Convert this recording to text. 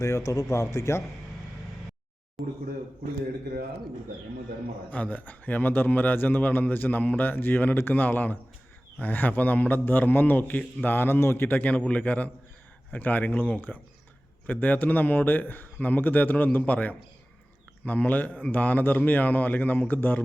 ദൈവത്തോട് പ്രാർത്ഥിക്കാം. എടുக்கிற ஆள் இவர் தான் யம தர்மராஜ். അതെ, യമധർമ്മരാജ എന്ന് പറയുന്നത് വെച്ചാൽ നമ്മുടെ ജീവനെടുക്കുന്ന ആളാണ്. അപ്പോൾ നമ്മുടെ ധർമ്മം നോക്കി ദാനം നോക്കിയിട്ടൊക്കെയാണ് പുള്ളിക്കാരൻ കാര്യങ്ങൾ നോക്കുക. അപ്പോൾ ഇദ്ദേഹത്തിന് നമുക്ക് ഇദ്ദേഹത്തിനോട് എന്തും പറയാം. നമ്മൾ ദാനധർമ്മിയാണോ അല്ലെങ്കിൽ നമുക്ക് ധർമ്മ.